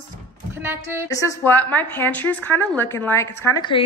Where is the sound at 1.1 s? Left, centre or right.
Centre.